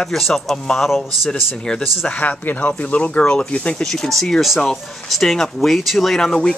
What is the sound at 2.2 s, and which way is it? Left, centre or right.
Speech, left.